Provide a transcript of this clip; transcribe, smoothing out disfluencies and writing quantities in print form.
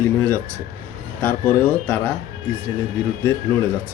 হয়ে যাচ্ছে, তারপরেও তারা ইসরায়েলের বিরুদ্ধে লড়ে যাচ্ছে।